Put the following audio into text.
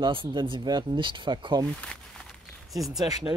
Lassen, denn sie werden nicht verkommen. Sie sind sehr schnell.